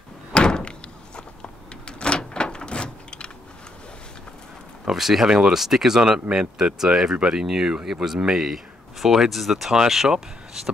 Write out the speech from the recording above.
Obviously having a lot of stickers on it meant that everybody knew it was me. Four Heads is the tyre shop, just a